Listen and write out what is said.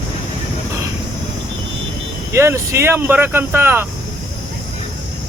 ಏನು CM ಬರಕಂತ.